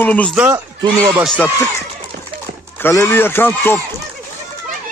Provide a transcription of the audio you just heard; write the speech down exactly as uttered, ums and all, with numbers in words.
Okulumuzda turnuva başlattık. Kaleli yakan top.